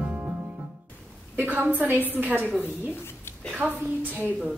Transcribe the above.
Wir kommen zur nächsten Kategorie, Coffee Table.